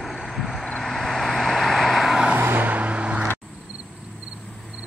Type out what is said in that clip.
(no speech)